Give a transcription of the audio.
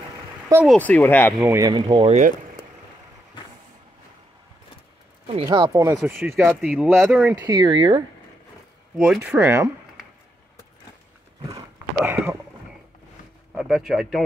But we'll see what happens when we inventory it. Let me hop on it. So she's got the leather interior, wood trim. I bet you I don't